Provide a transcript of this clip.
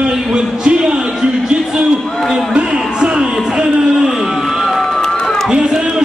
With GI Jiu-Jitsu and Mad Science MMA. He has an